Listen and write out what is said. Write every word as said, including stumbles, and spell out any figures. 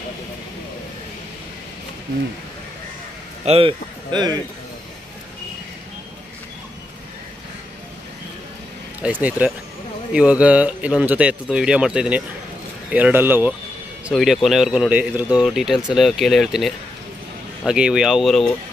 ಹ್ಞೂ ಹಾಯ್ ಸ್ನೇಹಿತರೆ, ಇವಾಗ ಇಲ್ಲೊಂದು ಜೊತೆ ಎತ್ತದ್ದು ವಿಡಿಯೋ ಮಾಡ್ತಾಯಿದ್ದೀನಿ, ಎರಡಲ್ಲವು. ಸೊ ವಿಡಿಯೋ ಕೊನೆವರೆಗೂ ನೋಡಿ, ಇದ್ರದ್ದು ಡೀಟೇಲ್ಸ್ ಎಲ್ಲ ಕೇಳಿ ಹೇಳ್ತೀನಿ. ಹಾಗೆ ಇವು ಯಾವ ಊರವು.